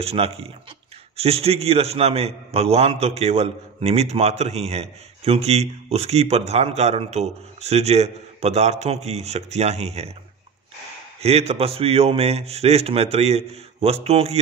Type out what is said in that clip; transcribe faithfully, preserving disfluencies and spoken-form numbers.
रचना की। सृष्टि की रचना में भगवान तो केवल निमित्त मात्र ही हैं, क्योंकि उसकी प्रधान कारण तो सृज्य पदार्थों की शक्तियां ही हैं। हे तपस्वियों में श्रेष्ठ मैत्रेय, वस्तुओं की।